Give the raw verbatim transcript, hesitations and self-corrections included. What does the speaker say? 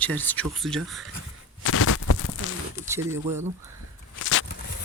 İçerisi çok sıcak. İçeriye koyalım.